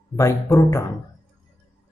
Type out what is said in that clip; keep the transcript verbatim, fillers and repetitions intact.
by proton.